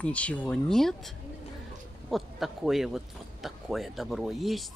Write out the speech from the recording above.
Ничего нет. Вот такое добро есть.